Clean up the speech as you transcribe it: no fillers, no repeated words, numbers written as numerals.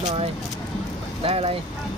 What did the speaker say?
หน่อย ได้อะไร